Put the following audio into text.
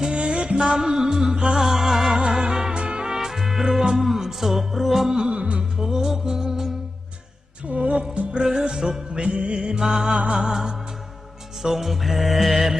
ตนำพา ร่วมสุขร่วมทุกข์ ทุกข์หรือสุขมีมา ส่งแผ่